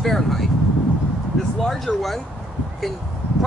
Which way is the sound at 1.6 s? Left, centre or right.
Centre.